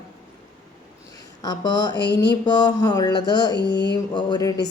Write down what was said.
അപ്പോൾ ഇനിയിപ്പോൾ ഉള്ളത് ഈ ഒരു.